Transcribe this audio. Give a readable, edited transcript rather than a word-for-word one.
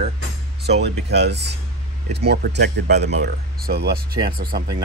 Solely because it's more protected by the motor, so less chance of something.